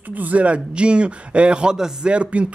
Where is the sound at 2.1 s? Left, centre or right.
Right.